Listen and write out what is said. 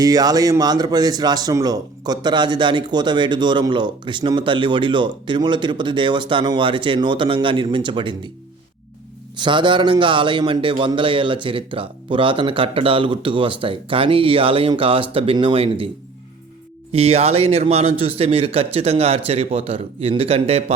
ఈ ఆలయం ఆంధ్రప్రదేశ్ రాష్ట్రంలో కొత్త రాజధానికి కూతవేటు దూరంలో కృష్ణమ్మ తల్లి ఒడిలో తిరుమల తిరుపతి దేవస్థానం వారిచే నూతనంగా నిర్మించబడింది. సాధారణంగా ఆలయం అంటే వందల ఏళ్ల చరిత్ర, పురాతన కట్టడాలు గుర్తుకు వస్తాయి. కానీ ఈ ఆలయం కాస్త భిన్నమైనది. ఈ ఆలయ నిర్మాణం చూస్తే మీరు ఖచ్చితంగా ఆశ్చర్యపోతారు. ఎందుకంటే